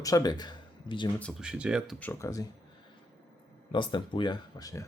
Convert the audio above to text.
Przebieg. Widzimy, co tu się dzieje. Tu przy okazji następuje właśnie.